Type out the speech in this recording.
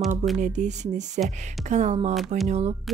Abone değilsinizse kanalıma abone olup.